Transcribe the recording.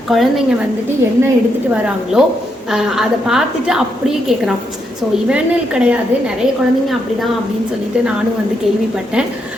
குழந்தைங்க வந்துட்டு என்ன எடுத்துகிட்டு வராங்களோ அதை பார்த்துட்டு அப்படியே கேட்குறான். ஸோ இவனில் கிடையாது, நிறைய குழந்தைங்க அப்படி தான் அப்படின்னு சொல்லிட்டு நானும் வந்து கேள்விப்பட்டேன்.